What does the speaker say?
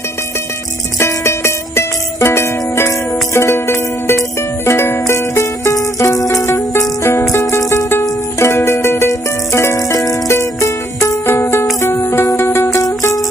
(no speech)